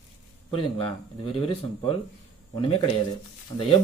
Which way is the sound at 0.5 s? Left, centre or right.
Centre.